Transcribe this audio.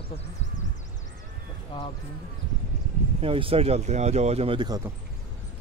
आप यहाँ इस साइड चलते हैं, आ जाओ आ जाओ, मैं दिखाता हूँ।